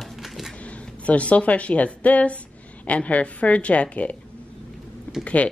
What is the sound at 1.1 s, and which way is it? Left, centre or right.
Speech, left.